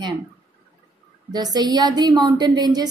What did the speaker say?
हैं। The Sahyadri mountain ranges.